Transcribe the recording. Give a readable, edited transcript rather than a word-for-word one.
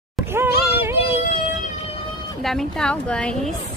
Okay! Ang daming tao, guys.